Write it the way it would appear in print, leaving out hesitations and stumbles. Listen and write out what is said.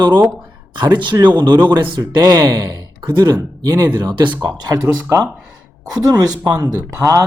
가르치려고 노력을 했을 때 그들은, 얘네들은 어땠을까? 잘 들었을까? Couldn't respond.